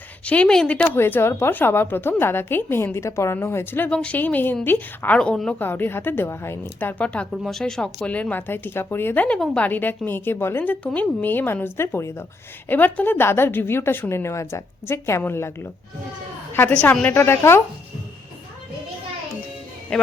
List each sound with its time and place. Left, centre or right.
0.3 s a woman's voice: centre
0.9 s a woman's voice: left
3.8 s speech: centre
5.1 s a woman's voice: centre
5.5 s a woman's voice: left
6.7 s a woman's voice: left
7.3 s speech: centre
8.0 s a woman's voice: left
12.6 s a woman's voice: left
16.9 s speech: centre
17.2 s a woman's voice: left